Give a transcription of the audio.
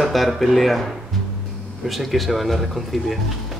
Tratar pelea. Yo sé que se van a reconciliar.